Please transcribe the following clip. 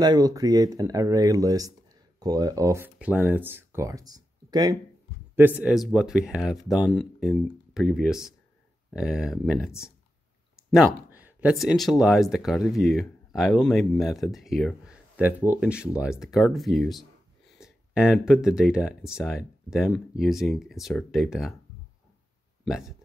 I will create an array list of planets cards. Okay, this is what we have done in previous minutes. Now, let's initialize the CardView. I will make a method here that will initialize the card views and put the data inside them using insert data method.